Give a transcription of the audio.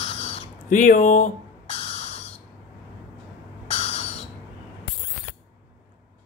Rio.